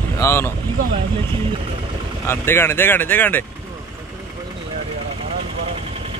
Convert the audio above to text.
అవును, దిగండి దిగండి దిగండి.